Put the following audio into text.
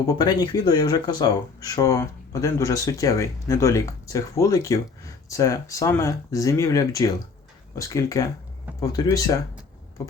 У попередніх відео я вже казав, що один дуже суттєвий недолік цих вуликів – це саме зимівля бджіл, оскільки, повторюся, по